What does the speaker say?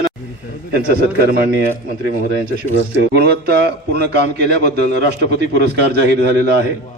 यांचा सत्कार माननीय मंत्री महोदयांच्या शुभ हस्ते. गुणवत्तापूर्ण काम केल्याबद्दल राष्ट्रपती पुरस्कार जाहीर झालेला आहे.